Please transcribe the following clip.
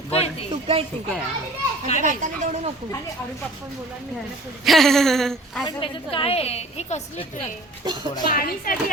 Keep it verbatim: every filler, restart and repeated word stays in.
सुका आहे ते. असं हाताने तोडू नको. पण त्याच्यात काय आहे? हे कसलं ते पाणीसाठी.